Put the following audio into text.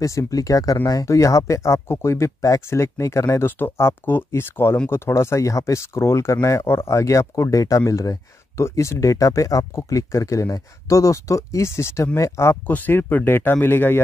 पे सिंपली क्या करना है, तो यहाँ पे आपको कोई भी पैक सिलेक्ट नहीं करना है दोस्तों। आपको इस कॉलम को थोड़ा सा यहाँ पे स्क्रॉल करना है और आगे आपको डेटा मिल रहा है तो इस डेटा पे आपको क्लिक करके लेना है। तो दोस्तों इस सिस्टम में आपको सिर्फ डेटा मिलेगा,